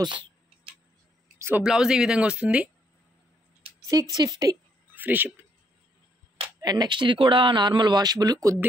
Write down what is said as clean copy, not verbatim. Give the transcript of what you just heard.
So blouse ఈ విధంగా వస్తుంది. 650 free ship. And next ఇది కూడా నార్మల్ వాషబుల్, కొద్ది.